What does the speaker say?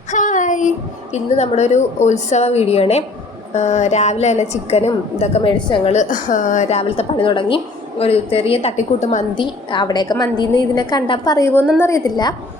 Hi, ഇന്ന് നമ്മുടെ ഒരു ഉത്സവ വീഡിയോ ആണേ. രാവിലെ തന്നെ ചിക്കനും ഇതൊക്കെ മേടിച്ച് ഞങ്ങൾ രാവിലത്തെ പണി തുടങ്ങി. ഒരു ചെറിയ തട്ടിക്കൂട്ട് മന്തി. അവിടെയൊക്കെ മന്തിന്ന് ഇതിനെ കണ്ടാൽ പറയുമോന്നൊന്നും അറിയത്തില്ല.